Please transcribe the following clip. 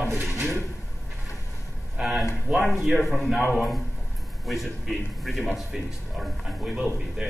EU. And 1 year from now on, we should be pretty much finished, and we will be there.